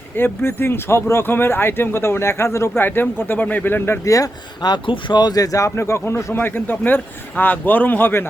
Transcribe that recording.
Everything সব রকমের item করতে পারবেন। 1000 উপরে আইটেম করতে পারবেন এই ব্লেন্ডার দিয়ে খুব সহজে, যা আপনি কখনো সময় কিন্তু আপনার গরম হবে না।